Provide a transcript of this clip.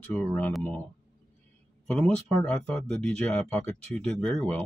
Tour around the mall. For the most part, I thought the DJI Pocket 2 did very well.